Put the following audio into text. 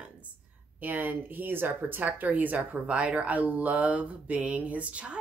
And he's our protector. He's our provider. I love being his child.